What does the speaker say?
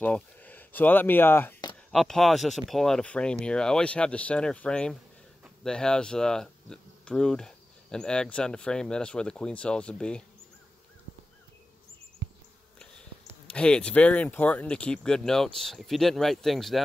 Flow. So let me, I'll pause this and pull out a frame here. I always have the center frame that has the brood and eggs on the frame. That's where the queen cells would be. Hey, it's very important to keep good notes. If you didn't write things down,